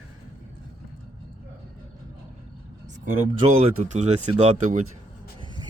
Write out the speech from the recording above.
Скоро бджоли тут уже сідатимуть.